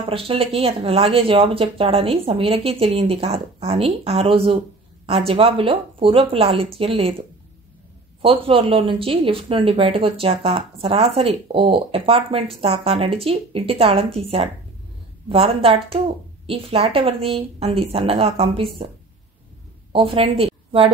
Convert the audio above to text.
ప్రశ్నలకి అతడు అలాగే జవాబు చెప్తాడని సమీరకి తెలియంది కాదు. కానీ ఆ రోజు ఆ జవాబులో పూర్వపు లాలిత్యం లేదు. ఫోర్త్ ఫ్లోర్లో నుంచి లిఫ్ట్ నుండి బయటకు వచ్చాక సరాసరి ఓ అపార్ట్మెంట్స్ దాకా నడిచి ఇంటి తాళం తీశాడు. ద్వారం దాటుతూ ఈ ఫ్లాట్ ఎవరిది అంది సన్నగా కంపిస్తూ. ఓ ఫ్రెండ్ది. వాడు.